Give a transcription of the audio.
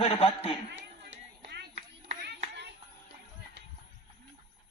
गडी बाद 3.